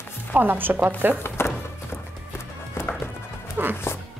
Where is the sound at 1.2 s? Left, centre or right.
Left.